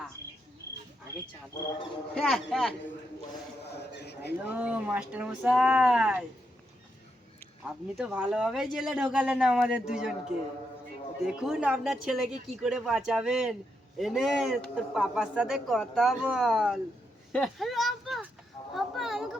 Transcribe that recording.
আগে চালু। Hello master মশাই, আপনি তো ভালোভাবেই জেলে ঢোকালেন আমাদের দুজনকে। দেখুন আপনার ছেলেকে কি করে বাঁচাবেন। এনে তোর পাপার সাথে কথা বল। হ্যালো আব্বা, আব্বা আমাকে।